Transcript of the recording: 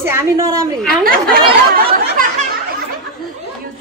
हामी नराम्री।